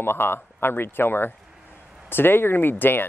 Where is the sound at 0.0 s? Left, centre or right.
Left.